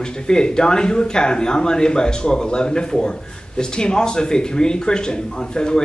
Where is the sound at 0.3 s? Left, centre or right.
Centre.